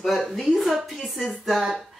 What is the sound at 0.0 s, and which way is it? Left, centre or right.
Speech, centre.